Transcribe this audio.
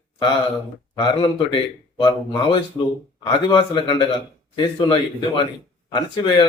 కారణంతో వాళ్ళు మావోయిస్టులు ఆదివాసుల కండగా చేస్తున్న ఈ ఉద్యమాన్ని అణచివేయ.